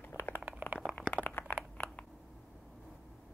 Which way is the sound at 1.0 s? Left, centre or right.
Left.